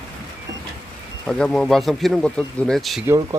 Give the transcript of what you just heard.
자기가 뭐 말썽 피는 것도 눈에 지겨울 것.